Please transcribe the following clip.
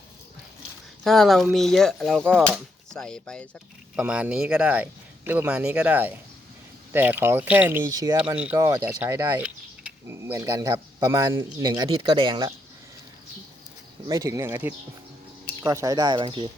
ถ้าเรามีเยอะเราก็ใส่ไปสักประมาณนี้ก็ได้ หรือประมาณนี้ก็ได้ แต่ขอแค่มีเชื้อมันก็จะใช้ได้ เหมือนกันครับ ประมาณ1อาทิตย์ก็แดงแล้ว ไม่ถึง1อาทิตย์ ก็ใช้ได้บางที